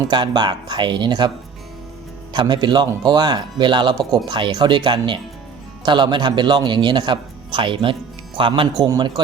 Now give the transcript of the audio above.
การบากไผ่นี่นะครับ ทำให้เป็นร่อง เพราะว่าเวลาเราประกบไผ่เข้าด้วยกันเนี่ย ถ้าเราไม่ทำเป็นร่องอย่างนี้นะครับ ไผ่มันความมั่นคงมันก็